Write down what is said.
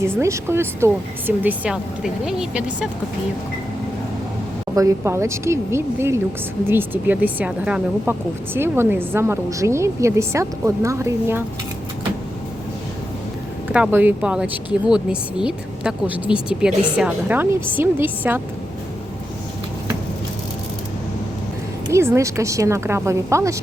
Зі знижкою 173 гривні 50 копійок. Крабові палички від Deluxe 250 грамів в упаковці, вони заморожені, 51 гривня. Крабові палички «Водний світ», також 250 грамів, 70. І знижка ще на крабові палички.